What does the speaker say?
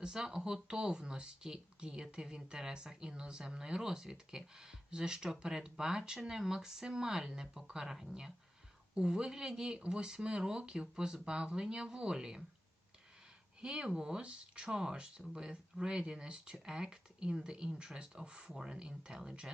За готовності діяти в інтересах іноземної розвідки, за що передбачене максимальне покарання у вигляді 8 років позбавлення волі. He was charged with readiness to act in the interest of foreign intelligence.